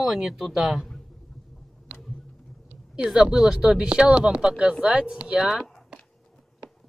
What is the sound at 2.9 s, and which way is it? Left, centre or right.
Speech, centre.